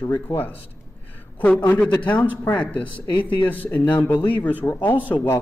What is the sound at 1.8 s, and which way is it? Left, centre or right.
A man's voice, centre.